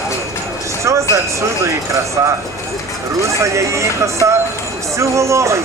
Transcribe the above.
Що за чудо і краса? Русая її коса всю головоньку.